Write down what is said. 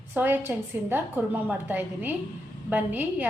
Soya ಚಂಕ್ಸಿಂದ kurma ಮಾಡ್ತಾಯಿದ್ದೀನಿ. ಬನ್ನಿ.